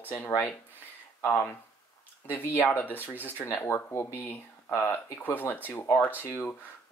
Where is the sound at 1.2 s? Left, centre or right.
Left.